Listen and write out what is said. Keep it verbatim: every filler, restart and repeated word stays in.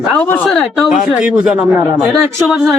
তা অবশ্যই রাইট, তা অবশ্যই। কি বুঝান আপনারা? এটা একশো পার্সেন্ট।